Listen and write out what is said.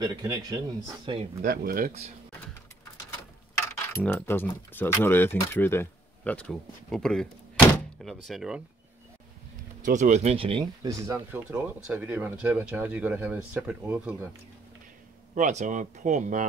Better connection and see if that works. No, it doesn't. So it's not earthing through there. That's cool. We'll put another sender on. It's also worth mentioning, this is unfiltered oil, so if you do run a turbocharger, you've got to have a separate oil filter. Right, so I pour